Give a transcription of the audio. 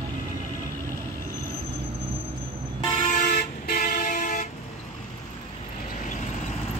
(no speech)